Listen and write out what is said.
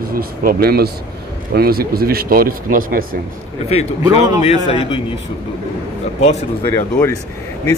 Os problemas inclusive históricos que nós conhecemos. Prefeito, Bruno, já um mês aí do início da posse dos vereadores, nesse